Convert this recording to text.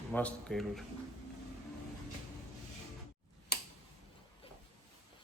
મસ્ત કર્યું છે.